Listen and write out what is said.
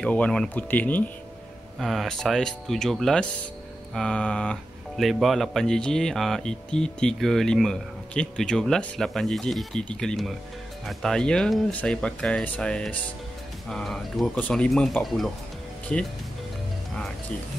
Warna putih ni, saiz 17, lebar 8JJ, ET35. Okey, 17 8JJ ET35. Tayar saya pakai saiz 205 40. Okey. Okey.